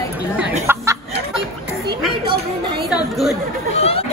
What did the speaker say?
Simmered overnight. So good.